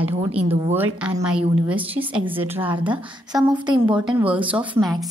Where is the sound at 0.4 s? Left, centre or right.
Centre.